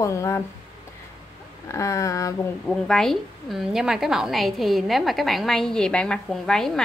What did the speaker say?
quần váy. Nhưng mà cái mẫu này thì nếu mà các bạn may gì bạn mặc quần váy mà.